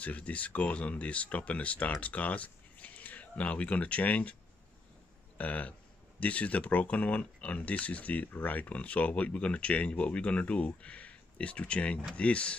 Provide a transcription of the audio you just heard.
If this goes on the stop and starts cars. Now we're going to change. This is the broken one and this is the right one. So what we're going to change, what we're going to do is to change this.